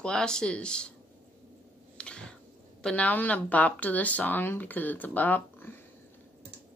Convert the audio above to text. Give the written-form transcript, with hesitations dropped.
Glasses. But now I'm gonna bop to this song because it's a bop.